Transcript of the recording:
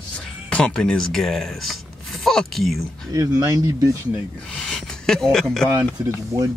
Pumping his gas. Fuck you. There's 90 bitch niggas. All combined into this one.